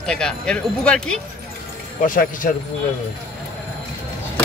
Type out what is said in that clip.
টাকা। এর উপকার কি? কষা কিসার উপকার হয়।